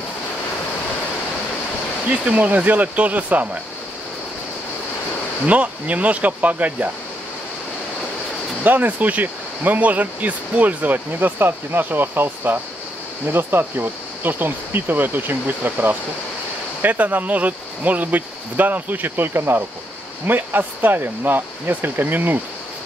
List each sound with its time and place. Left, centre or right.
2.0 s speech: right
5.5 s speech: right
8.6 s speech: right